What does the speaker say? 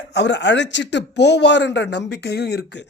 அவர் அழைச்சிட்டு போவார் என்ற நம்பிக்கையும் இருக்கு.